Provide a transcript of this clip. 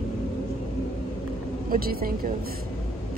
What do you think of